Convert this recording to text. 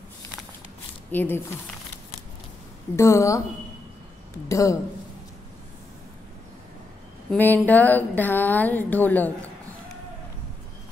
ये देखो, ढ ढ, मेंढक, ढाल, ढोलक।